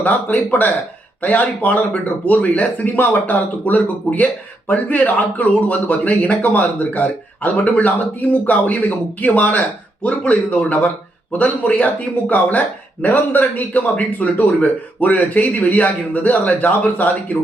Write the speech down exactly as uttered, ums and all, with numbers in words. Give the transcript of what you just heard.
தான் திரைப்பட தயாரிப்பாளர் என்ற போர்வையில சினிமா வட்டாரத்துக்குள்ள இருக்கக்கூடிய பல்வேறு ஆட்களோடு வந்து பார்த்தீங்கன்னா இணக்கமா இருந்திருக்காரு. அது மட்டும் இல்லாம திமுகவிலையும் மிக முக்கியமான பொறுப்புல இருந்த ஒரு நபர். முதல் முறையா திமுகவுல நிரந்தர நீக்கம் அப்படின்னு சொல்லிட்டு ஒரு ஒரு செய்தி வெளியாகி இருந்தது. அதுல ஜாபர் சாதிக்கினுடைய.